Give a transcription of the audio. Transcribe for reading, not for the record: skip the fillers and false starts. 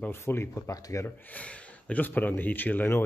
About fully put back together. I just put on the heat shield. I know.